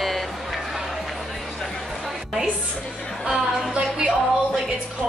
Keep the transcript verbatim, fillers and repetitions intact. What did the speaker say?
Nice. Um, like we all, like it's cold.